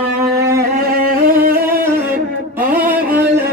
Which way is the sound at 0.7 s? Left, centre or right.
Right.